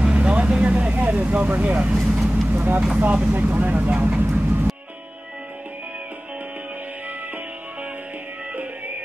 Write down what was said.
The only thing you're going to hit is over here. So we're going to have to stop and take the lantern down.